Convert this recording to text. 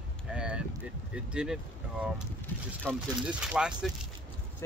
And it didn't. It just comes in this plastic.